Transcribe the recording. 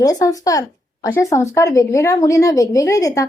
संस्कार, असे संस्कार वेगवेगळ्या मुलींना वेगवेगळे देता.